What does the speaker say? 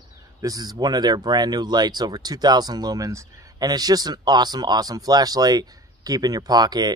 This is one of their brand new lights, over 2,000 lumens, and it's just an awesome, awesome flashlight. Keep in your pocket.